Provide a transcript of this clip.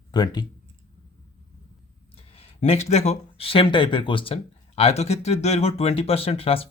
20। Next দেখো, same টাইপের question. আয়তক্ষেত্রের দৈর্ঘ্য 20% হ্রাস।